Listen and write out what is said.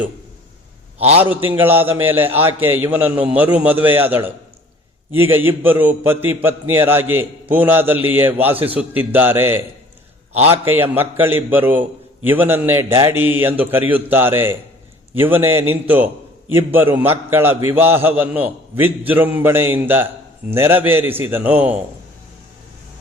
6 ತಿಂಗಳಾದ ಮೇಲೆ ಆಕೆ ಇವನನ್ನು ಮರು ಮದುವೆಯಾದಳು. ಈಗ ಇಬ್ಬರು ಪತಿ ಪತ್ನಿಯರಾಗಿ ಪೂನಾದಲ್ಲಿಯೇ ವಾಸಿಸುತ್ತಿದ್ದಾರೆ. ಆಕೆಯ ಮಕ್ಕಳಿಬ್ಬರು ಇವನನ್ನೇ ಡ್ಯಾಡಿ ಎಂದು ಕರೆಯುತ್ತಾರೆ. ಇವನೇ ನಿಂತು ಇಬ್ಬರು ಮಕ್ಕಳ ವಿವಾಹವನ್ನು ವಿಜೃಂಭಣೆಯಿಂದ ನೆರವೇರಿಸಿದನು.